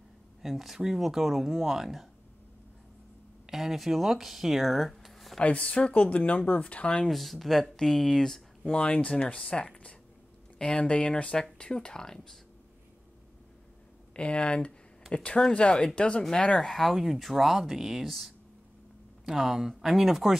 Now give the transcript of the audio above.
And 3 will go to 1. And if you look here, I've circled the number of times that these lines intersect. And they intersect 2 times. And it turns out it doesn't matter how you draw these. I mean, of course,